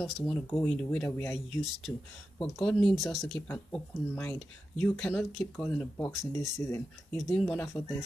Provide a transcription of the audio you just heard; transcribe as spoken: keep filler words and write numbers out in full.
To want to go in the way that we are used to. But God needs us to keep an open mind. You cannot keep God in a box in this season. He's doing wonderful things.